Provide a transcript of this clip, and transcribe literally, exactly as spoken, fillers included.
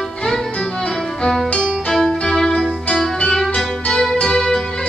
(no speech)